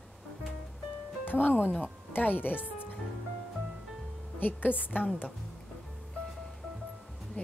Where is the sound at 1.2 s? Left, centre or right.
Left.